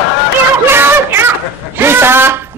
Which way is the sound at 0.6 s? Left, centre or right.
Right.